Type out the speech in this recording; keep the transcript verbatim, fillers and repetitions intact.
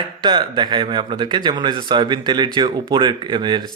একটা দেখাই আমি আপনাদেরকে, যেমন ওই যে সয়াবিন তেলের যে উপরের।